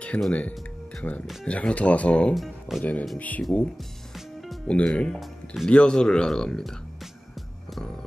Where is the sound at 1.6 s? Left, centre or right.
Left.